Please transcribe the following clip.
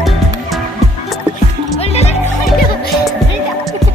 उल्टा।